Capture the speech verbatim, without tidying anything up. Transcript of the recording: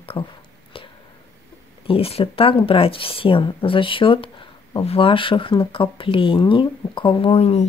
Если так брать всем, за счет ваших накоплений, у кого они.